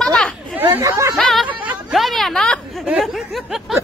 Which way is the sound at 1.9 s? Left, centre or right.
Centre.